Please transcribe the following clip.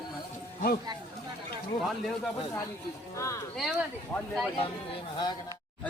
లేవు.